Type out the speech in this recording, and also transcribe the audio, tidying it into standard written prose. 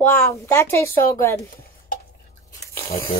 Wow, that tastes so good. Right there.